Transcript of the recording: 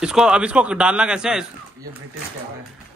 इसको अब इसको डालना कैसे है? ये ब्रिटिश कैप है।